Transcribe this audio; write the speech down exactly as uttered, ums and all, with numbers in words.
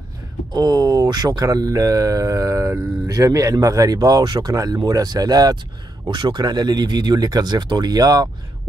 وشكرا لجميع المغاربة، وشكرا على المراسلات، وشكرا على les vidéos اللي كتزيفطوا ليا.